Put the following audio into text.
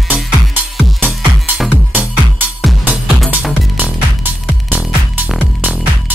(no speech)